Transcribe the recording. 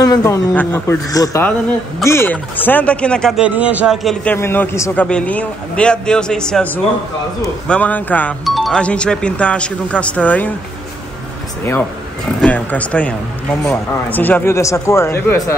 Então, numa cor desbotada, né? Gui, senta aqui na cadeirinha, já que ele terminou aqui seu cabelinho. Dê adeus a esse azul. Vamos arrancar azul? Vamos arrancar. A gente vai pintar, acho que de um castanho. Castanhão? É, um castanhão. Vamos lá. Ai, você já viu dessa cor? Você viu essa?